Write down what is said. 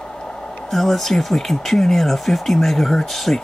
Now let's see if we can tune in a 50 megahertz signal.